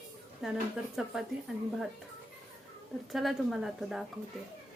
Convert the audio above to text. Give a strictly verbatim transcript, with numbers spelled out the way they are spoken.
त्यानंतर चपाती आणि भात. तर चला, तुम्हाला आता दाखवते.